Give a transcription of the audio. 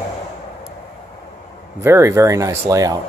Very, very nice layout.